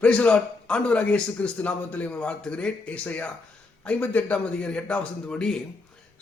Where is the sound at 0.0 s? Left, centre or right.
Centre.